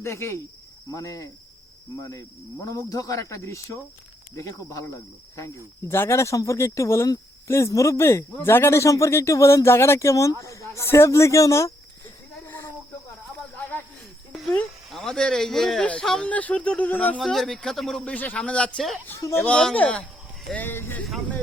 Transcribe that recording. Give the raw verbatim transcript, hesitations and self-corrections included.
দেখেই মানে মানে মনোমুগ্ধকর একটা দৃশ্য, দেখে খুব ভালো লাগলো। Thank you. জায়গাটা সম্পর্কে একটু বলেন প্লিজ মুরব্বী, জায়গাটা সম্পর্কে একটু বলেন, জায়গাটা কেমন? সেফলি কেউ না। আমাদের এই যে সামনে সূর্য ডুবে যাচ্ছে। সুনামগঞ্জের বিখ্যাত মুরব্বী সে সামনে যাচ্ছে এবং এই যে সামনে।